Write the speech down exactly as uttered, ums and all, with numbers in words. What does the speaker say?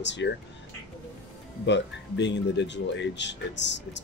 Here. But being in the digital age, it's it's.